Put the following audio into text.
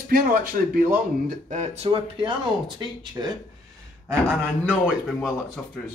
This piano actually belonged to a piano teacher, and I know it's been well looked after.